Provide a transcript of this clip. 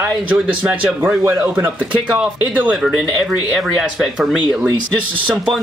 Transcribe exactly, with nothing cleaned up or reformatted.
I enjoyed this matchup. Great way to open up the kickoff. It delivered in every, every aspect for me, at least. Just some fun